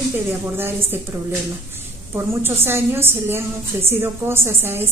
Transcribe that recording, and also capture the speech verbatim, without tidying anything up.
De abordar este problema. Por muchos años se le han ofrecido cosas a